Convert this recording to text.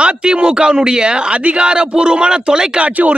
அதிமுகவினுடைய அதிகாரப்பூர்வமான தொலைக்காட்சி ஒரு